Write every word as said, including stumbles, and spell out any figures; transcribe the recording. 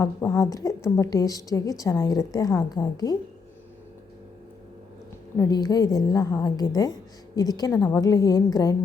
ಆದರೆ ತುಂಬ ಟೇಸ್ಟಿಯಾಗಿ ಚೆನ್ನಾಗಿರುತ್ತೆ. ಹಾಗಾಗಿ ನೋಡಿ, ಈಗ ಇದೆಲ್ಲ ಆಗಿದೆ. ಇದಕ್ಕೆ ನಾನು ಆವಾಗಲೇ ಏನು ಗ್ರೈಂಡ್.